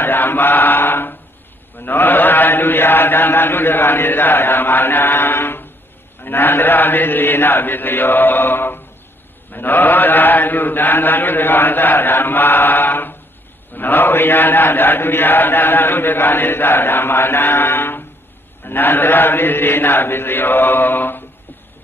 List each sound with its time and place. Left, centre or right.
0.0 s chant: left
9.5 s mantra: left
13.7 s chant: left